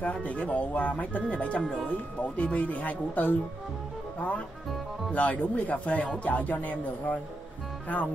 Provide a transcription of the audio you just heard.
Thì cái bộ máy tính thì 750, bộ tivi thì 2,4 củ. Đó, lời đúng ly cà phê hỗ trợ cho anh em được thôi, thấy không?